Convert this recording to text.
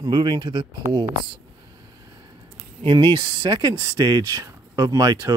Moving to the poles. In the second stage of mitosis,